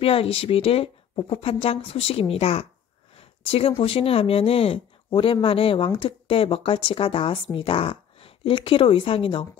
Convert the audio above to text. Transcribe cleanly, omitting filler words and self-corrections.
12월 21일 목포판장 소식입니다. 지금 보시는 화면은 오랜만에 왕특대 먹갈치가 나왔습니다. 1kg 이상이 넘고.